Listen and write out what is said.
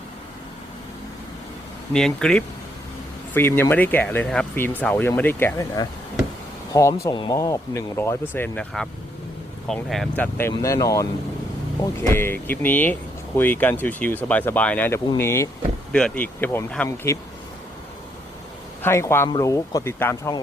เนียนกริป ฟิล์มยังไม่ได้แกะเลยนะครับ ฟิล์มเสายังไม่ได้แกะเลยนะ พร้อมส่งมอบ 100%นะครับ ของแถมจัดเต็มแน่นอน โอเค คลิปนี้คุยกันชิวๆสบายๆนะ เดี๋ยวพรุ่งนี้เดือดอีก เดี๋ยวผมทำคลิป ให้ความรู้กดติดตามช่อง